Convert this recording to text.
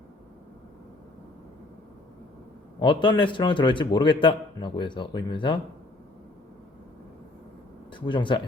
어떤 레스토랑에 들어갈지 모르겠다 라고 해서 의문사 to부정사.